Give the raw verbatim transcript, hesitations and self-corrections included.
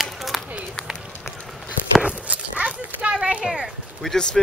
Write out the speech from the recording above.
My phone case. Ask this guy right here. We just finished.